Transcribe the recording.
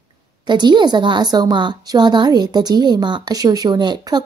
တကြီးရဲ့စကားအဆုံးမှာရွာသားတွေတကြီးအိမ်မှာအရှိုရှိုနဲ့ထွက်